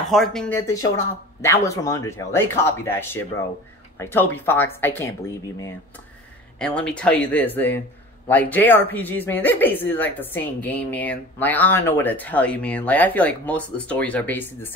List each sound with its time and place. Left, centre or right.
0.1 s speech: centre
6.6 s speech: centre